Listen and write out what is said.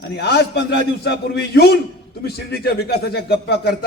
आणि आज 15 दिवसापूर्वी येऊन तुम्ही शिर्डीच्या विकासाच्या गप्पा करता.